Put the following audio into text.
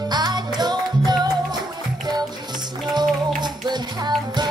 I don't know if there'll be snow, but have a